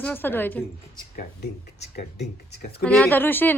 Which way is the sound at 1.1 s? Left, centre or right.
Left.